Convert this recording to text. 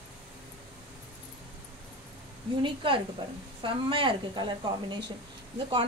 யூனிக்காக இருக்குது பாருங்கள், செம்மையாக இருக்குது கலர் காம்பினேஷன். இது.